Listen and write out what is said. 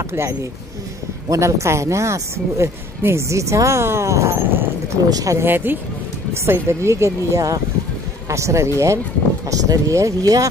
عاقلة عليه. وأنا نلقاه هنا هزيتها، قلت له شحال هادي في الصيدلية؟ قال لي 10 ريال. 10 ريال هي.